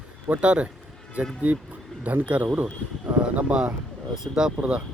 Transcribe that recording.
ಒಟ್ಟಾರೆ ಜಗದೀಪ್ ಧನ್ಕರ್ ಅವರು ನಮ್ಮ ಸಿದ್ದಾಪುರದ.